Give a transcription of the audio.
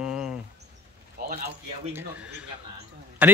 ม เพราะมันเอาเกียร์วิ่งถนนวิ่งยับหนา อันนี้